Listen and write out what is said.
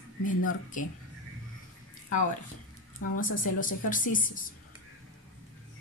Menor que. Ahora, vamos a hacer los ejercicios.